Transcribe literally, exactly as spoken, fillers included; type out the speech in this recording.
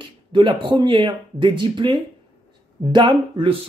De la première des dix plaies, dam, le sang.